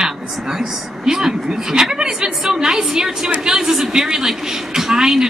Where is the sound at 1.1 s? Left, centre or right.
Centre.